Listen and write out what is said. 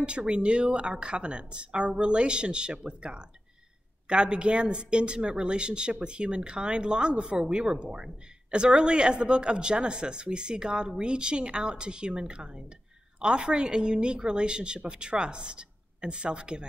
To renew our covenant, our relationship with God. God began this intimate relationship with humankind long before we were born. As early as the book of Genesis, we see God reaching out to humankind, offering a unique relationship of trust and self-giving.